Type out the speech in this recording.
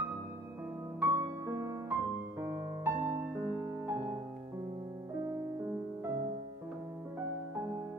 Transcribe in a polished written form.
(no speech)